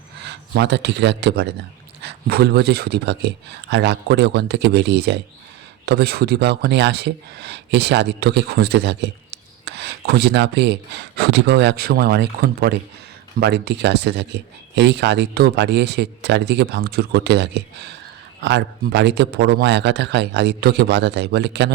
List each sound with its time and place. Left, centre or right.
0.3 s speech: right